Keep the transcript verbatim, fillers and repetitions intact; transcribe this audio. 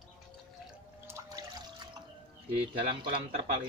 Di dalam kolam terpal.